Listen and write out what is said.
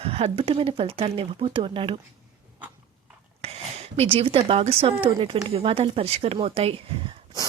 అద్భుతమైన ఫలితాలను ఇవ్వబోతూ ఉన్నాడు. మీ జీవిత భాగస్వామితో ఉన్నటువంటి వివాదాలు పరిష్కారం అవుతాయి.